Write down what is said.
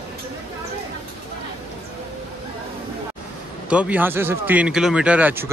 तो अब यहाँ से सिर्फ 3 किलोमीटर रह चुका।